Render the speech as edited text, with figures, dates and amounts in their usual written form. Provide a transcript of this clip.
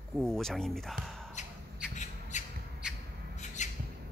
축구장입니다.